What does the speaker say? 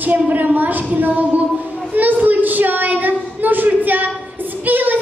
Чем в ромашке на лугу, но случайно, но шутя, сбилась.